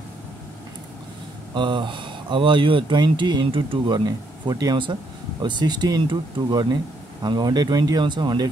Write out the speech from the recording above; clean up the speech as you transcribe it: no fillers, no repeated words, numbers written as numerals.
अब यो 20 इन्टु 2 गर्ने 40 आउँछ। अब 60 इन्टु 2 गर्ने हाम्रो 120 आउँछ। 100।